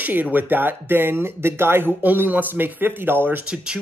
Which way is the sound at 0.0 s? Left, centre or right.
Right.